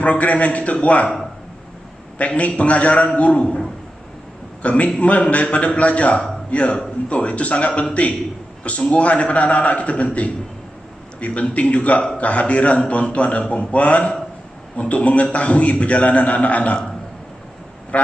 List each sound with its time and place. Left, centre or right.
0.0 s a man's voice: left
2.1 s a man's voice: left
4.6 s a man's voice: left
17.9 s vehicle: left